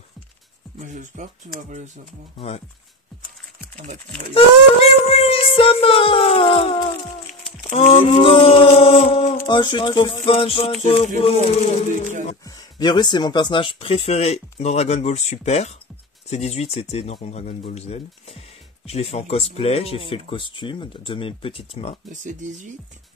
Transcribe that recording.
Moi, j'espère que tu vas pas le savoir. Ouais. On va Ah oui, Sama. Oh non! Oh, je suis trop fan, je suis trop heureux. Virus, c'est mon personnage préféré dans Dragon Ball Super. C18, c'était dans Dragon Ball Z. Je l'ai fait en cosplay, j'ai fait le costume de mes petites mains. De C18.